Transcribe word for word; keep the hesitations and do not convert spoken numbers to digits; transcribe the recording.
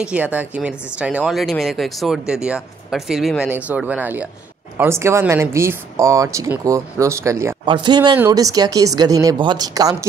किया था कि मेरे सिस्टर ने ऑलरेडी मेरे को एक सोर्ड दे दिया, पर फिर भी मैंने एक सोर्ड बना लिया। और उसके बाद मैंने बीफ और चिकन को रोस्ट कर लिया। और फिर मैंने नोटिस किया कि इस गधी ने बहुत ही काम की।